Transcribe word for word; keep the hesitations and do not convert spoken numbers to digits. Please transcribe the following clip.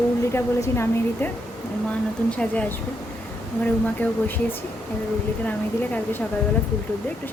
উরলিটা বলেছি নামিয়ে দিতে, উমা নতুন সাজে আসবে। এবারে উমাকেও বসিয়েছি। এবার উরলিটা নামিয়ে দিলে কালকে সকালবেলা ফুল টুল দিয়ে একটু।